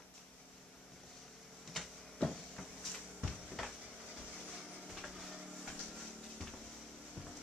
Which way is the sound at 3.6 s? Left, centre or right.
Centre.